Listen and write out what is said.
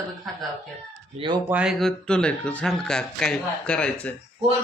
खाजावत्यात. येऊ पाय ग तुला सांग का काय करायचं. कोण?